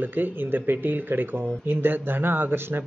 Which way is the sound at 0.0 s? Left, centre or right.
Right.